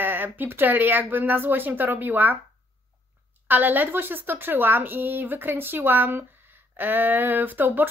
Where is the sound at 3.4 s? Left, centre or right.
Right.